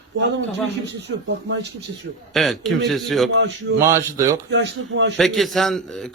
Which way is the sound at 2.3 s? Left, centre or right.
Centre.